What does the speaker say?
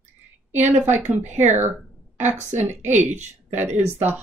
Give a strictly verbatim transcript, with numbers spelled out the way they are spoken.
And if I compare X and H, that is the